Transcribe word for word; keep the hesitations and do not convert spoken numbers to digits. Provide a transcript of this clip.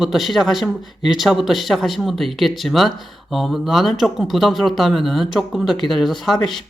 시작하신, 일 차부터 시작하신 분도 있겠지만, 어, 나는 조금 부담스럽다면은 조금 더 기다려서 사백십.